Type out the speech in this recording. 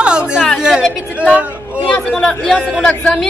Konsa, jete pitit la, li ansent yon lòt zanmi.